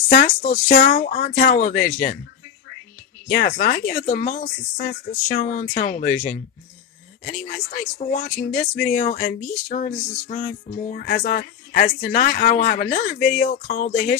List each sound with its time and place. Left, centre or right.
0.1 s speech: left
3.3 s speech: left